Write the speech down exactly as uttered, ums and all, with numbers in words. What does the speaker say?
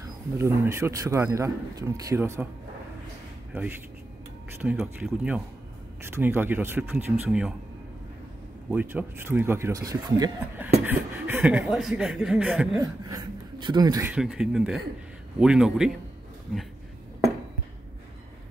오늘은 쇼츠가 아니라 좀 길어서, 야, 이 주둥이가 길군요. 주둥이가 길어 슬픈 짐승이요. 뭐 있죠? 주둥이가 길어서 슬픈 게? 어가지가 이런 거 아니야? 주둥이도 이런 게 있는데. 오리너구리?